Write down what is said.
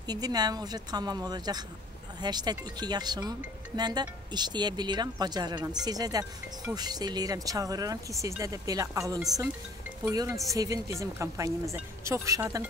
İndi mənim uje tamam olacaq 82 yaşım. Mən də işləyə bilirəm, bacarıram. Sizə də xoş eləyirəm, çağırıram ki, sizdə də belə alınsın. Buyurun, sevin bizim kampaniyamızı. Çox şadam.